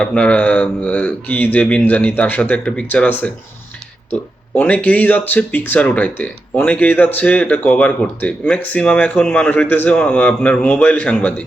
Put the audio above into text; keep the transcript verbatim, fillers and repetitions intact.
আপনার কি জেবিন জানি, তার সাথে একটা পিকচার আছে। তো অনেকেই যাচ্ছে পিকচার উঠাইতে, অনেকেই যাচ্ছে এটা কভার করতে। ম্যাক্সিমাম এখন মানুষ হইতেছে আপনার মোবাইল সাংবাদিক।